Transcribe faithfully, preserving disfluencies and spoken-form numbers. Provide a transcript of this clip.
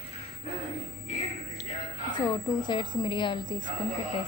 So two sides మిరియాలు తీసుకొని పెట్టేసి.